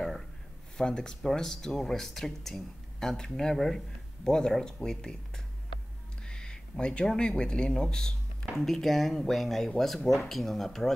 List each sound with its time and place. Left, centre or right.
0.7 s speech: centre
6.2 s a sound: centre
7.1 s speech: centre
8.5 s speech: centre